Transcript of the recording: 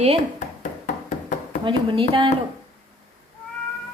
น มาอยู่บนนี้ได้ลูก